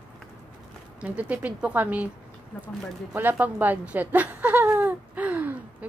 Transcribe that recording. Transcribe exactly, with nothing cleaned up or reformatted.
Nagtitipid po kami. Wala pang budget. Wala pang budget.